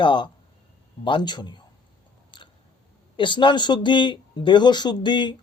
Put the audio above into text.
বাঞ্ছনীয়। স্নান শুদ্ধি, দেহ শুদ্ধি।